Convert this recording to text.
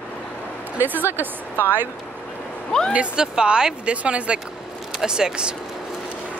This is like a 5. What? This is a 5. This one is like a 6.